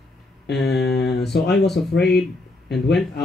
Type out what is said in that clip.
So I was afraid and went out.